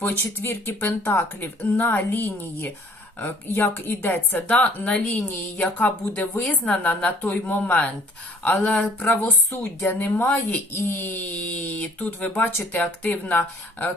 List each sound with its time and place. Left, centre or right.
0.2 s speech: left; by 8.8 s centre
9.0 s speech: left